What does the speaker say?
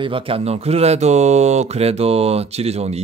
밖에 안 나오는, 그래도 질이 좋은.